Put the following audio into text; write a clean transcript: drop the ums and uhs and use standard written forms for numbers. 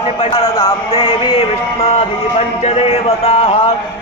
शारदां देवी विष्णादि पञ्चदेवताः।